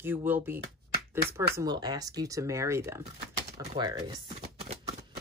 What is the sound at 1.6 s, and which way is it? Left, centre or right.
Speech, centre.